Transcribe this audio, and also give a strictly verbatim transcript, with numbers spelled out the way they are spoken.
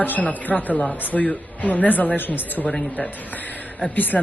Словаччина втратила свою, ну, незалежність, суверенітет. Після.